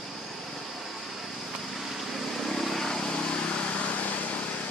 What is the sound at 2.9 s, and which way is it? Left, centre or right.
Vehicle, left.